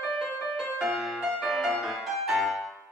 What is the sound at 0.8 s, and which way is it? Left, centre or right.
Music, centre.